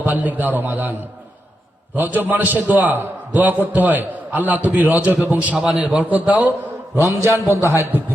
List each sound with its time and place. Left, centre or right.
0.0 s a man's voice: right
2.0 s a man's voice: right
5.5 s a man's voice: centre
6.0 s a man's voice: right
6.9 s mantra: right
7.7 s a man's voice: right